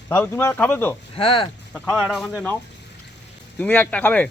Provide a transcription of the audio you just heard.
তাহলে তুমি আর খাবে তো? হ্যাঁ। তা খাও, একটা ওখান থেকে নাও। তুমি একটা খাবে?